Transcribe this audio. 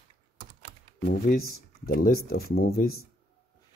Movies, the list of movies.